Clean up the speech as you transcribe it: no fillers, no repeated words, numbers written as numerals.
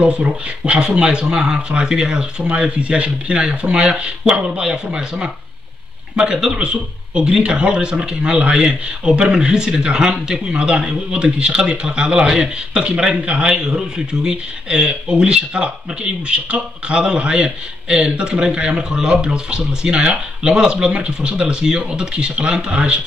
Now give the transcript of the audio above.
Loo furo, waxaa furmaya, soo maaha? Flightyadii ayaa furmaya, fiisayaasha la bixinaya ayaa furmaya, wax walba ayaa furmaya, soo maaha? Marka dad cusub oo green card holders markay imaan lahaayeen oo permanent resident ahaan intay ku imaadaan ee wadankii shaqadii kala qaadan lahaayeen, dadkii Maraykanka ahaa ee hore usoo joogay oo weli shaqala markii ayagu shaqo qaadan lahaayeen, dadka Maraykanka ayaa marka hore 2 bilood fursad la siinayaa. Labadaas bilood markii fursadda la siiyo oo dadkii shaqa la'aanta ahaa.